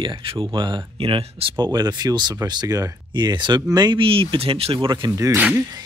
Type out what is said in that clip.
The actual, you know, spot where the fuel's supposed to go. Yeah, so maybe potentially what I can do